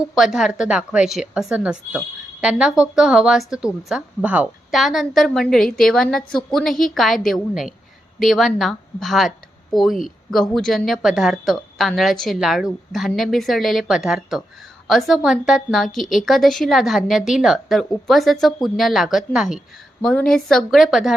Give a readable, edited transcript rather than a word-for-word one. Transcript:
पदार्थ दाखवायचे असं नसतं, त्यांना फक्त हवा असतो तुमचा भाव. त्यानंतर मंडळी, देवांना चुकूनही काय देऊ नये. देवांना भात, पोळी, गहूजन्य पदार्थ, तांदळाचे लाडू, धान्य मिसळलेले पदार्थ. असं म्हणतात ना की एकादशीला धान्य दिलं तर उपवासाचं पुण्य लागत नाही, म्हणून हे सगळे पदार्थ.